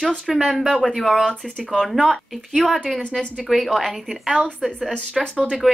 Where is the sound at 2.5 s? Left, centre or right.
Centre.